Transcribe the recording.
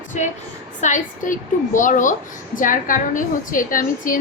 হচ্ছে সাইজটা একটু বড়, যার কারণে হচ্ছে এটা আমি চেঞ্জ।